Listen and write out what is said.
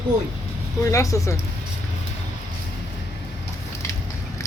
কই? তুই নাচতেছে।